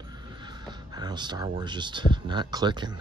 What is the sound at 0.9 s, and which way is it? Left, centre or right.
Speech, centre.